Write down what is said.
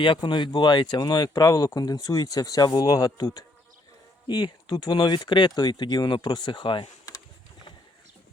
Як воно відбувається? Воно, як правило, конденсується вся волога тут. І тут воно відкрито, і тоді воно просихає.